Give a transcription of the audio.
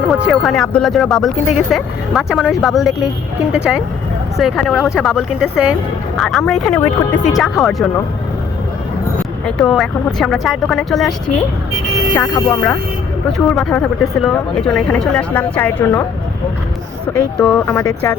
হচ্ছে ওখানে আব্দুল্লাহর জন্য বাবল কিনতে গেছে। বাচ্চা মানুষ বাবল দেখলেই কিনতে চায়। সো এখানে ওরা হচ্ছে বাবল কিনতেছে, আর আমরা এখানে ওয়েট করতেছি চা খাওয়ার জন্য। এই তো এখন হচ্ছে আমরা চায়ের দোকানে চলে আসছি, চা খাবো আমরা। প্রচুর মাথা ব্যথা করতেছিল, এই জন্য এখানে চলে আসলাম চায়ের জন্য। তো এই তো আমাদের চা।